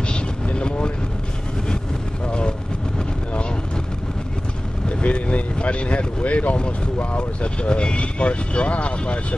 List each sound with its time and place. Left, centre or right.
0.1 s vehicle: left
2.2 s vehicle: left
4.8 s vehicle: left
7.2 s speech: left